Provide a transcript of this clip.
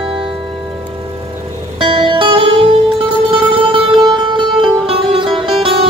(no speech)